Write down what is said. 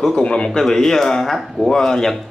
Cuối cùng là một cái vỉ hấp của Nhật.